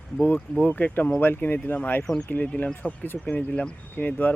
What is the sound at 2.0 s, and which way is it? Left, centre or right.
Speech, centre.